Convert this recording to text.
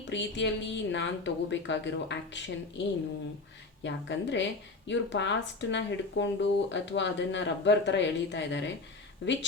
ಪ್ರೀತಿಯಲ್ಲಿ ನಾನು ತಗೋಬೇಕಾಗಿರೋ ಆ್ಯಕ್ಷನ್ ಏನು? ಯಾಕಂದರೆ ಇವ್ರು ಪಾಸ್ಟನ್ನ ಹಿಡ್ಕೊಂಡು ಅಥವಾ ಅದನ್ನು ರಬ್ಬರ್ ಥರ ಎಳೀತಾ ಇದ್ದಾರೆ, ವಿಚ್.